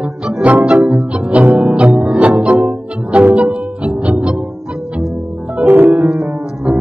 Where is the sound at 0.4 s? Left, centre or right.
Right.